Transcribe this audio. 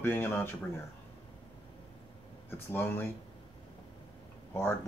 Being an entrepreneur. It's lonely, hard.